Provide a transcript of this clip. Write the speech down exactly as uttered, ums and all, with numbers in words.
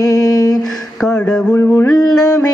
கடவுள் உள்ளமே.